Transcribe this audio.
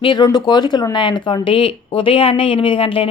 మీరు 2 కోరికలు ఉన్నాయనుకోండి, ఉదయాన్నే 8 గంటల.